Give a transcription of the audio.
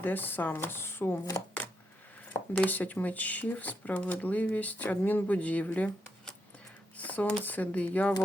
Де саме? Суми. 10 мечів, справедливість, адмінбудівлі, сонце, диявол.